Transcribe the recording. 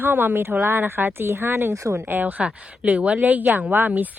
ห้อมามิโทล่านะคะ G510L ค่ะ หรือว่าเรียกอย่างว่ามิ